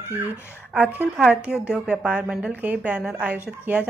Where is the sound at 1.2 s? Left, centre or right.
Centre.